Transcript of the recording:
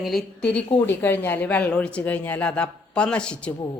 ഇത്തിരി കൂടി കഴിഞ്ഞാൽ വെള്ളം ഒഴിച്ച് കഴിഞ്ഞാൽ അതപ്പം നശിച്ചു പോകും.